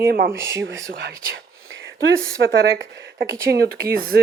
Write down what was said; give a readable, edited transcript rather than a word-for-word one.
Nie mam siły, słuchajcie. Tu jest sweterek, taki cieniutki z